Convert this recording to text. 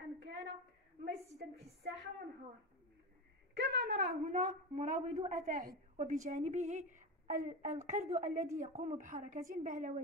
أم كان مسجدا في الساحة وانهار. كما نرى هنا مراود أفاعي، وبجانبه القرد الذي يقوم بحركة بهلوانية.